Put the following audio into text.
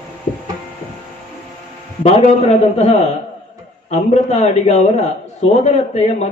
ಭಾಗವತರಾದಂತಹ ಅಮೃತ ಅಡಿಗ ಅವರ ಸೋದರತ್ತೆಯ.